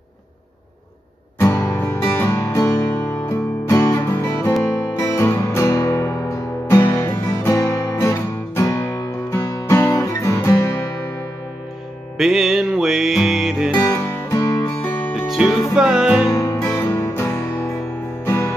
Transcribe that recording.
Been waiting to find.